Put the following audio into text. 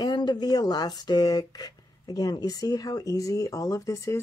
End of the elastic. Again, you see how easy all of this is?